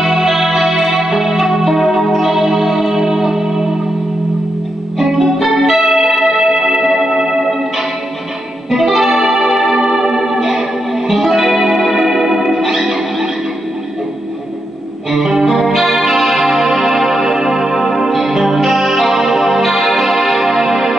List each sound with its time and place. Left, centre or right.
0.0 s music: centre
4.9 s music: centre
8.6 s music: centre
15.0 s music: centre